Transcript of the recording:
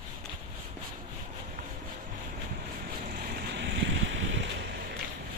(no speech)